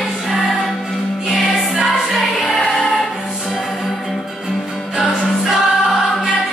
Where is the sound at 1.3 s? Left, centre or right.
Centre.